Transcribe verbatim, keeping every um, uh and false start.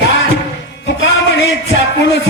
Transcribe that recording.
तुका म्हणे चाकून.